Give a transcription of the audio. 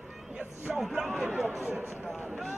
Jest strzał w bramkę, poprzeczka.